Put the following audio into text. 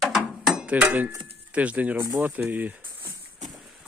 Тиждень роботи і.